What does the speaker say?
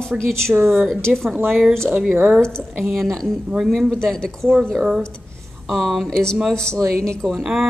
Forget your different layers of your earth, and remember that the core of the earth is mostly nickel and iron.